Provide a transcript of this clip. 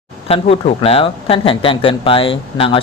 ท่านพูดถูกแล้ว ท่านแข็งแกร่งเกินไป นางเอา